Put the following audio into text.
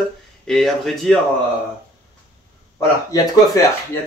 Et à vrai dire, voilà, il y a de quoi faire. Il y a de